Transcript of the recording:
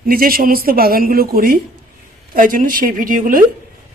নিজের সমস্ত বাগানগুলো করি, তাই জন্য সেই ভিডিওগুলো।